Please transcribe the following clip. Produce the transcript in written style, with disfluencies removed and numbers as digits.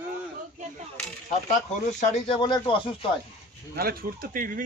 সাপটা খলুস ছাড়িয়েছে বলে একটু অসুস্থ আছে। নাহলে ছুটতে।